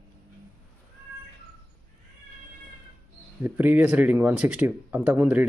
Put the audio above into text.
ఇది previous reading 160, అంతకుముందు reading.